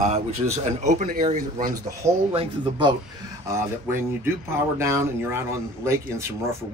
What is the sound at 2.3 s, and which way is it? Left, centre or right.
Speech, centre.